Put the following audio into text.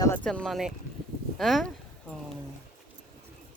చిన్నని.